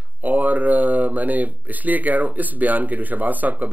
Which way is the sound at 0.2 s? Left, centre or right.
Right.